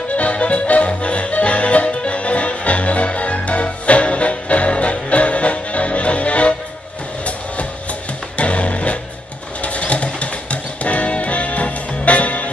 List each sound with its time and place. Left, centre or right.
0.1 s music: left
8.4 s music: left